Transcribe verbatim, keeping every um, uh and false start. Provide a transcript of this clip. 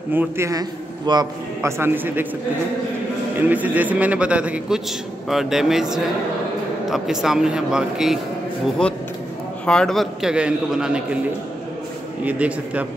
मूर्तियाँ हैं वो आप आसानी से देख सकते हैं। इनमें से जैसे मैंने बताया था कि कुछ डैमेज है तो आपके सामने है, बाकी बहुत हार्ड वर्क किया गया इनको बनाने के लिए। ये देख सकते हैं आप।